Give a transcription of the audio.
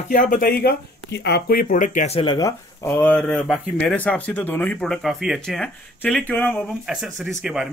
बाकी आप बताइएगा कि आपको ये प्रोडक्ट कैसे लगा, और बाकी मेरे हिसाब से तो दोनों ही प्रोडक्ट काफी अच्छे हैं। चलिए क्यों ना अब हम एसेसरीज के बारे में।